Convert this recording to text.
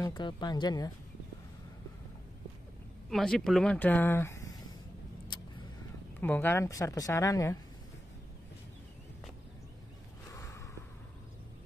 Kepanjen ya. Masih belum ada pembongkaran besar-besaran ya.